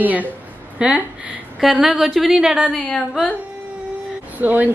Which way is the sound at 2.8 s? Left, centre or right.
Centre.